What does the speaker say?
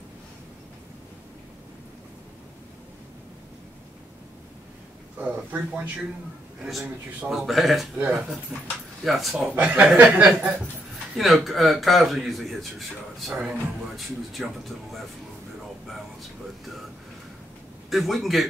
Three-point shooting, anything that you saw? Was bad. Yeah. Yeah, I saw it was bad. You know, Kaiser usually hits her shots. I don't know what. She was jumping to the left a little bit off balance, but if we can get